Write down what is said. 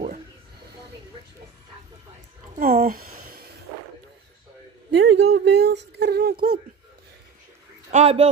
Oh. There you go, Bills. Got it on clip. All right, Bill.